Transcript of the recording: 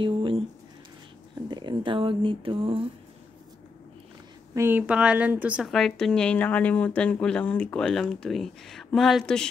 Yun. Ang tawag nito. May pangalan to sa carton niya, eh, nakalimutan ko lang, hindi ko alam to eh. Mahal to siya.